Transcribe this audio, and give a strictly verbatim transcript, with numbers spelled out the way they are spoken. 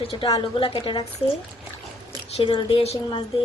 ছোটো আলুগুলা কেটে রাখছি, শীতল দিয়ে শিং মাছ দিয়ে।